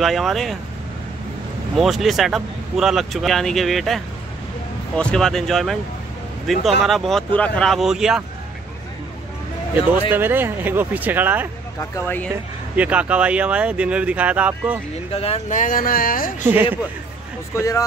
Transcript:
भाई हमारे mostly setup पूरा लग चुका है, आने के वेट है और उसके बाद एंजॉयमेंट। दिन तो हमारा बहुत पूरा ख़राब हो गया। ये दोस्त है मेरे, एक वो पीछे खड़ा है, काका भाई हैं। ये काका भाई हमारे, दिन में भी दिखाया था आपको। इनका गाना, नया गाना आया है शेप, उसको जरा।